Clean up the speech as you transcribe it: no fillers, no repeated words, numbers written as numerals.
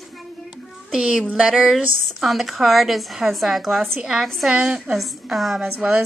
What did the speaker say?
The letters on the card has a glossy accent as well as